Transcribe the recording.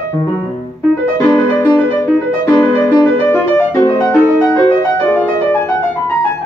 (no speech)